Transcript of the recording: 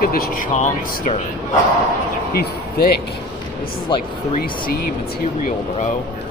Look at this chonkster. He's thick. This is like 3C material, bro.